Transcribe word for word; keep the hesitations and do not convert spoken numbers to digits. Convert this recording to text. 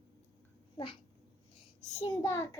Ver. Şimdi arkadaşlar.